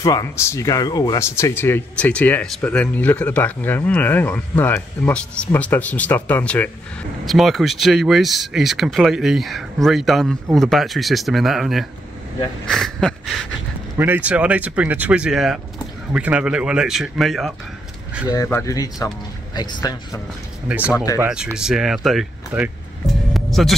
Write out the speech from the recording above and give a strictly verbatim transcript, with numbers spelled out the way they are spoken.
Fronts, you go, oh, that's a T T, T T S, but then you look at the back and go, mm, hang on, no, it must must have some stuff done to it. It's Michael's G-Wiz. He's completely redone all the battery system in that, haven't you? Yeah. We need to. I need to bring the Twizy out. We can have a little electric meet up. Yeah, but you need some extension. I need some more batteries. Yeah, I do. I do. So just.